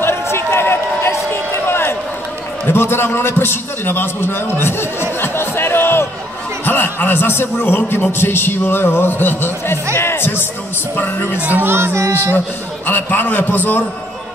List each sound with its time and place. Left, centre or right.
0.0 s run: left
2.6 s a man's voice: left
5.2 s music: left
6.6 s a man's voice: left
11.3 s speech: right
11.7 s speech: right
12.8 s a man's voice: left